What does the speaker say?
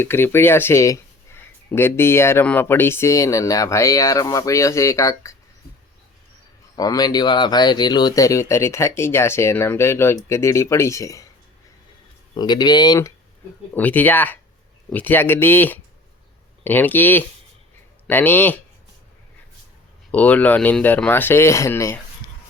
દીકરી પડ્યા છે, ગદી આરામમાં પડી છે ને આ ભાઈ આરામમાં પડ્યો છે. કાક કોમેડી વાળા ભાઈ રીલું ઉતારી ઉતારી થાકી જશે અને આમ જોઈ લો, ગદીડી પડી છે. ગદીબેન, ઊભી થઈ જા, ઊભી થઈ જા ગદી. ઝીણકી નાની બોલો, નીંદરમાં છે ને.